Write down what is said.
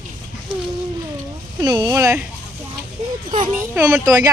คือหนู หนูอะไร ตัวนี้ เออมันตัวใหญ่